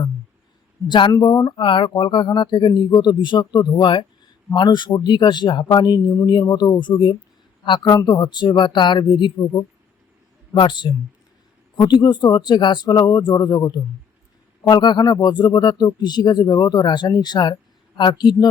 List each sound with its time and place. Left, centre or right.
0.9 s a man's voice: left
1.4 s speech: left
2.9 s speech: left
7.6 s a man's voice: left
7.9 s speech: left
11.8 s speech: left
14.6 s speech: left